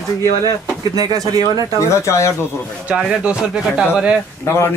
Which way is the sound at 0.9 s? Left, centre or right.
Right.